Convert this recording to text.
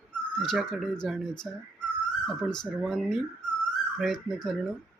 त्याच्याकडे जाण्याचा आपण सर्वांनी प्रयत्न करणं.